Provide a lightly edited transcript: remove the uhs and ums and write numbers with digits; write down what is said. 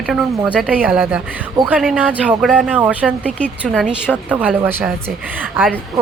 কাটানোর মজাটাই আলাদা। ওখানে না ঝগড়া, না অশান্তি, কিচ্ছু না, নিঃশর্ত ভালোবাসা আছে। আর।